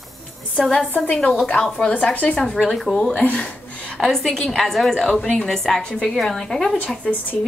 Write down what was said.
So that's something to look out for. This actually sounds really cool, and I was thinking as I was opening this action figure, I'm like, I gotta check this TV.